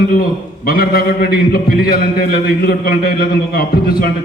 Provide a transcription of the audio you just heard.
బంగారు తాకట్టు పెట్టి ఇంట్లో పెళ్లి చేయాలంటే, లేదా ఇల్లు కట్టుకోవాలంటే, లేదా ఇంకొక అప్పు తీసుకోవాలంటే.